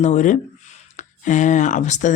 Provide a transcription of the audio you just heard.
ഒരു അവസ്ഥ.